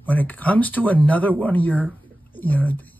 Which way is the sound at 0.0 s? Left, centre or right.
Centre.